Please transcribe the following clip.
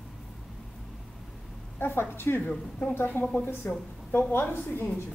É factível? Tanto é como aconteceu. Então, olha o seguinte.